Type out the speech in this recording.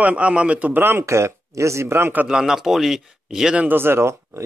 A mamy tu bramkę. Jest i bramka dla Napoli 1-0.